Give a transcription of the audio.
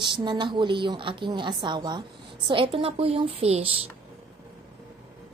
Na nahuli yung aking asawa. So, eto na po yung fish.